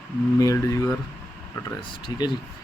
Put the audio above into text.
Mailed your address, ٹھیک ہے جی۔